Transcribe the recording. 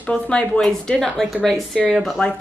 Both my boys did not like the rice cereal, but liked